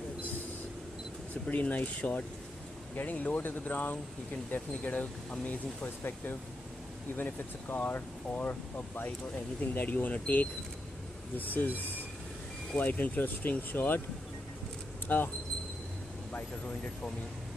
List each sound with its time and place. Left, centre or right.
1.5 s speech: left
7.6 s speech: left
12.7 s speech: left
15.0 s speech: left
16.3 s speech: left